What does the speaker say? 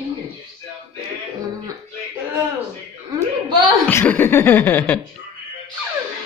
Ano ba?